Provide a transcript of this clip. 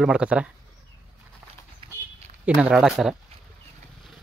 ಮಾಡ್ಕೋತಾರೆ, ಇನ್ನೊಂದು ರಾಡ್ ಹಾಕ್ತಾರೆ.